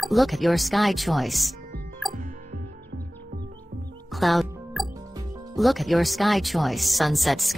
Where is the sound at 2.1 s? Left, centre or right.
Right.